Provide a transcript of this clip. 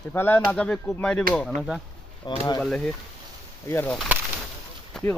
সিফালে নাযাবি, কোব মাৰি দিব। মানস দা, বিহু পালেহি। ইয়াত। কি?